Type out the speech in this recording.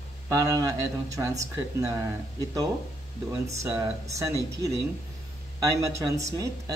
Para nga itong transcript na ito doon sa Senate hearing ay matransmit.